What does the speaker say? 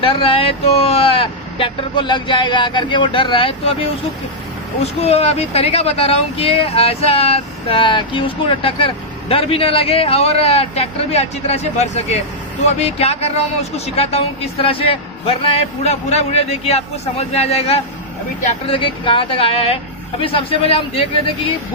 डर रहा है तो ट्रैक्टर को लग जाएगा करके वो डर रहा है। तो अभी उसको अभी तरीका बता रहा हूँ कि ऐसा कि उसको टक्कर डर भी ना लगे और ट्रैक्टर भी अच्छी तरह से भर सके। तो अभी क्या कर रहा हूँ मैं उसको सिखाता हूँ किस तरह से भरना है। पूरा पूरा वीडियो देखिए, आपको समझ में आ जाएगा। अभी ट्रैक्टर देखिए कहाँ तक आया है। अभी सबसे पहले हम देख रहे थे कि।